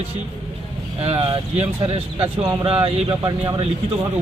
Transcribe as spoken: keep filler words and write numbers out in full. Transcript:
DM স্যারের কাছেও আমরা এই ব্যাপার নিয়ে আমরা লিখিতভাবে।